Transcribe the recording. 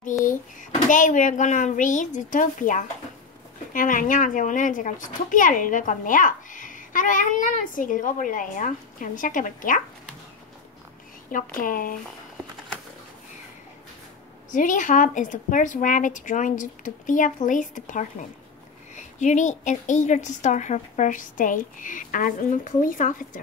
Today we're gonna read Zootopia. 여러분 안녕하세요. 오늘은 제가 주토피아를 읽을 건데요. 하루에 한 단원씩 읽어보려 해요. 그럼 시작해볼게요. 이렇게 Judy Hopps is the first rabbit to join Zootopia Police Department. Judy is eager to start her first day as a police officer.